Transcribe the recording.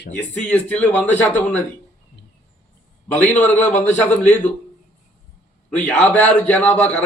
SC ఎస్టీలు 100% ఉన్నది, బలహీన వర్గాలకు 100% లేదు. నువ్వు 56 జనాభాకు.